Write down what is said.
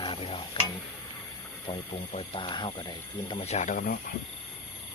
พี่น้อง การปล่อยปงปล่อยปลาเฮาก็ได้คืนธรรมชาติแล้วครับเนาะ